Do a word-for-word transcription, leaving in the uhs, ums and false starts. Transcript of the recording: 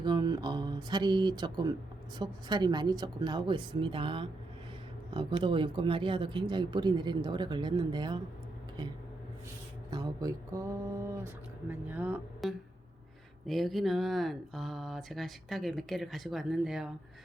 지금 어, 살이 조금 속살이 많이 조금 나오고 있습니다. 어, 고도 연꽃 마리아도 굉장히 뿌리 내리는데 오래 걸렸는데요. 이렇게 나오고 있고, 잠깐만요. 네, 여기는 어, 제가 식탁에 몇 개를 가지고 왔는데요.